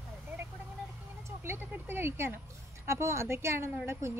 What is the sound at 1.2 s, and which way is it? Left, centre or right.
Speech, right.